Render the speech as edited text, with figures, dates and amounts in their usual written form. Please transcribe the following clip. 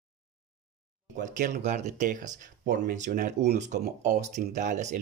Cualquier lugar de Texas, por mencionar unos como Austin, Dallas, El